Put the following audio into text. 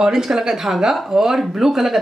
Orange colour का धागा और ब्लू कलर का।